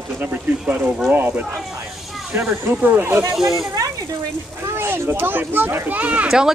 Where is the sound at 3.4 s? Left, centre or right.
Centre.